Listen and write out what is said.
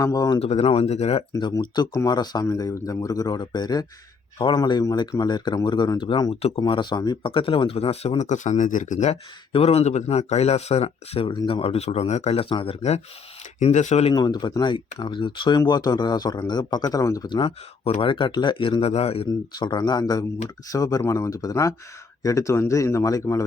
நம்ம வந்து பார்த்திங்கன்னா வந்துக்கிற இந்த முத்துக்குமாரசாமிங்க இந்த முருகரோட பேர். பவளமலை மலைக்கு மேலே இருக்கிற முருகர் வந்து பார்த்தீங்கன்னா முத்துக்குமாரசாமி. பக்கத்தில் வந்து பார்த்தீங்கன்னா சிவனுக்கு சன்னதி இருக்குங்க. இவர் வந்து பார்த்தீங்கன்னா கைலாச சிவலிங்கம் அப்படின்னு சொல்கிறாங்க, கைலாசநாதருங்க. இந்த சிவலிங்கம் வந்து பார்த்தீங்கன்னா சுயம்புவாக தோன்றதாக சொல்கிறாங்க. பக்கத்தில் வந்து பார்த்தீங்கன்னா ஒரு வயக்காட்டில் இருந்ததாக சொல்கிறாங்க. அந்த சிவபெருமானை வந்து பார்த்தீங்கன்னா எடுத்து வந்து இந்த மலைக்கு மேலே.